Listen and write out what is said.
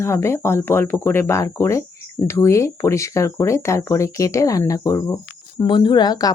হবে, অল্প অল্প করে বার করে ধুয়ে পরিষ্কার করে তারপরে কেটে রান্না করব। বন্ধুরা,